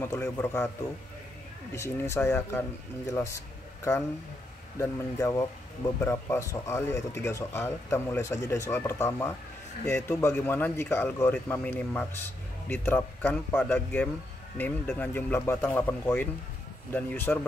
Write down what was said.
Warahmatullahi wabarakatuh. Di sini saya akan menjelaskan dan menjawab beberapa soal, yaitu 3 soal. Kita mulai saja dari soal pertama, yaitu bagaimana jika algoritma minimax diterapkan pada game NIM dengan jumlah batang 8 koin dan user.